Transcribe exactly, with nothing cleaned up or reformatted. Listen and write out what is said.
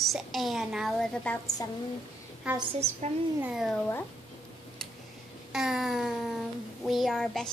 And I live about seven houses from Noah. Um, we are best.